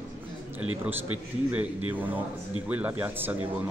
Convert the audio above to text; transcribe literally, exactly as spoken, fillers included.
Le prospettive devono, di quella piazza devono